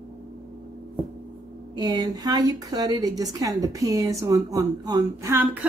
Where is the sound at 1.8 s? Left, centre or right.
Centre.